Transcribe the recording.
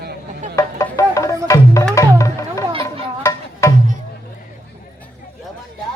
எவன்டா?